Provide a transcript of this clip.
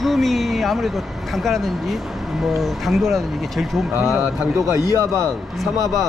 지금이 아무래도 단가라든지 뭐 당도라든지 이게 제일 좋은 편이라고. 아, 당도가 2하방, 3하방.